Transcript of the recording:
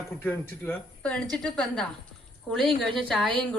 കുട്ടി എണിച്ചിട്ടില്ല. ഇപ്പൊ എണിച്ചിട്ട് ഇപ്പൊ എന്താ, കുളിയും കഴിഞ്ഞ് ചായയും.